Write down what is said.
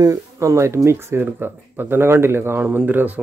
നന്നായിട്ട് മിക്സ് ചെയ്തെടുക്കുക. ഇപ്പം തന്നെ കണ്ടില്ലേ, കാണുമ്പോൾ എന്ത് രസം.